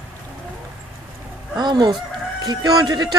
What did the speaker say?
Almost. Keep going to the top.